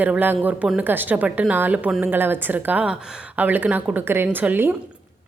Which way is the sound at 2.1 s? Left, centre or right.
Right.